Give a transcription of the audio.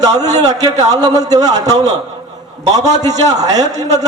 दारूचे वाक्य काढलं, मला तेव्हा आठवलं, बाबा तिच्या हयातीमधला.